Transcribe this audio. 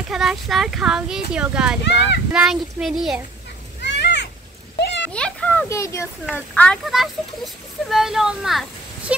Arkadaşlar kavga ediyor galiba. Ben gitmeliyim. Niye kavga ediyorsunuz? Arkadaşlık ilişkisi böyle olmaz.